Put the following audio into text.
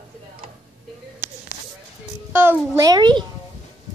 Larry?